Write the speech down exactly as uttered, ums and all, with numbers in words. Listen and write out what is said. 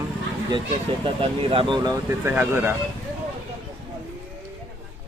ज्याच्या शेतात आम्ही राबवला त्याचा ह्या घरा.